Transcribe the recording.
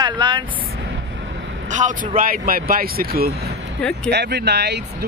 I learned how to ride my bicycle. Okay. Every night.